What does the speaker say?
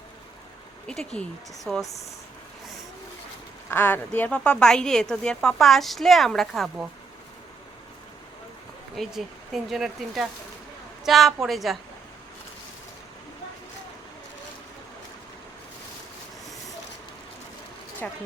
এটা কি সস? আর দিয়ার পাপা বাইরে, তো দিয়ার পাপা আসলে আমরা খাবো। এই যে তিনজনের তিনটা চা পড়ে যা। চাটনি।